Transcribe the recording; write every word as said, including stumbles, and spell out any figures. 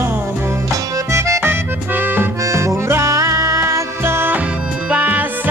Amor. Un rato.